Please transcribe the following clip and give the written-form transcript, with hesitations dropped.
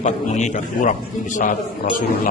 Mengikat burak di saat Rasulullah.